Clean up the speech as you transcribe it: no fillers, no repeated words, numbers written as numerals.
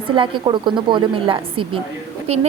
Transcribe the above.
മനസ്സിലാക്കി കൊടുക്കുന്നു പോലുമില്ല സിബിൻ. പിന്നെ.